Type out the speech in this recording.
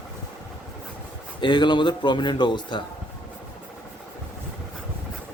এই গেল আমাদের প্রমিনেন্ট অবস্থা।